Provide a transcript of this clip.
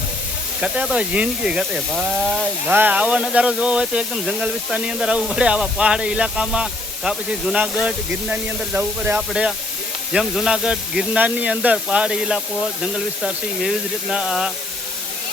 ઘટે તો જિંદગી ઘટે ભાઈ. ભાઈ, આવો નજારો જોવો હોય તો એકદમ જંગલ વિસ્તારની અંદર આવવું પડે, આવા પહાડી ઇલાકામાં, કાં પછી જુનાગઢ ગિરનારની અંદર જવું પડે આપણે. જેમ જુનાગઢ ગિરનારની અંદર પહાડી ઇલાકો, જંગલ વિસ્તાર છે, એવી જ રીતના આ.